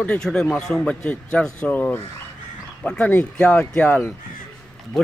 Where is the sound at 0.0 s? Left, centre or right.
Centre.